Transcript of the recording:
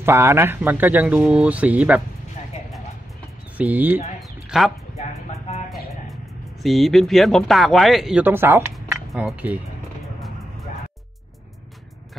ฝานะมันก็ยังดูสีแบบ สีครับ สีเพี้ยนๆผมตากไว้อยู่ตรงเสาโอเค